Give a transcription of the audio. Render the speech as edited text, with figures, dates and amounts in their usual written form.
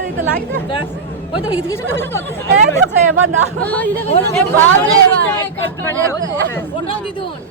তো লাগছে। ওই তো কিছু। এই দেখো এবার না। ওটাও দিদুন।